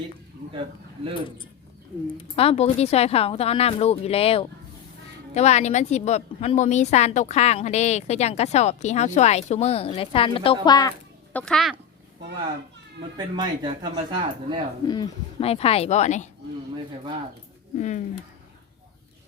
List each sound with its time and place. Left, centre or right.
2.3 s a woman's voice: left
11.3 s speech: centre
13.0 s a man's voice: centre
14.8 s a woman's voice: left
17.7 s a woman's voice: left